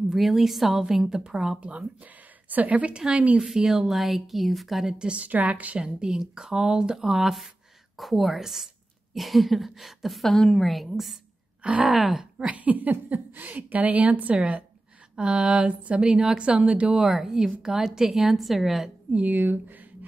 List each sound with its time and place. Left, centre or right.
0.1 s speech: centre
1.6 s a woman's voice: right
3.5 s a woman's voice: centre
4.9 s a woman's voice: right
5.9 s a woman's voice: centre
12.4 s a woman's voice: right
15.7 s a woman's voice: right
17.0 s a woman's voice: centre
19.1 s speech: right